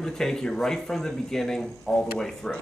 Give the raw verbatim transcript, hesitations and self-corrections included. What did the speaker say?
To take you right from the beginning all the way through.